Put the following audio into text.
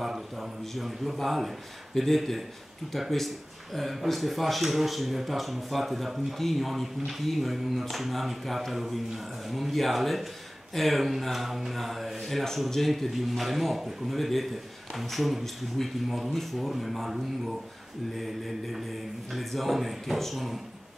Da una visione globale. Vedete, tutte queste fasce rosse in realtà sono fatte da puntini, ogni puntino è in un tsunami cataloging mondiale, è la sorgente di un maremoto e, come vedete, non sono distribuiti in modo uniforme, ma lungo le zone che sono